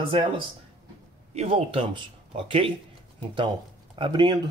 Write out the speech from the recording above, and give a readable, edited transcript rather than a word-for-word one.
Elas e voltamos, ok? Então, abrindo.